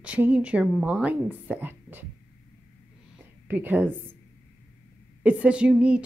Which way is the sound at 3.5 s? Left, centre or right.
Centre.